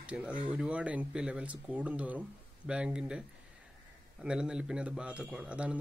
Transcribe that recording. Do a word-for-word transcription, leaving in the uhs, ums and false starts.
ചെയ്യുന്നത്. അത് ഒരുപാട് N P A levels കൂടുന്തോറും ബാങ്കിന്റെ നിലനിൽപ്പിനെ അത് ബാധകമാണ്. അതാണ്.